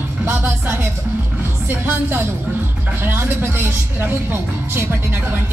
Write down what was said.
బాబాసాహెబ్ సిద్ధాంతాలు మన ఆంధ్రప్రదేశ్ ప్రభుత్వం చేపట్టినటువంటి.